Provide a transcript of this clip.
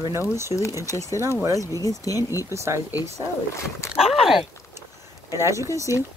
Never know who's truly interested on what us vegans can eat besides a salad. And as you can see,